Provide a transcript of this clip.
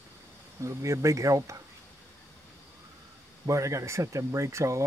It'll be a big help. But I got to set them brakes all